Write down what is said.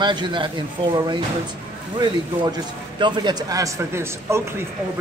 Imagine that in fall arrangements. Really gorgeous. Don't forget to ask for this Oakleaf.